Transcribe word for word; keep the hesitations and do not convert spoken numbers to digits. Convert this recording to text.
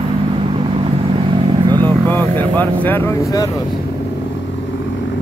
Solo puedo observar cerros y cerros.